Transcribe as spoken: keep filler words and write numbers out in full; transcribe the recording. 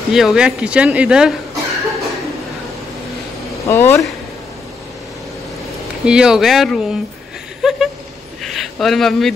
ये हो गया किचन इधर, और ये हो गया रूम। और मम्मी।